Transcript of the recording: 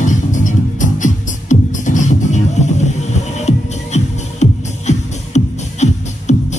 (no speech)